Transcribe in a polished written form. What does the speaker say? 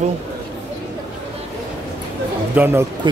I've done a quick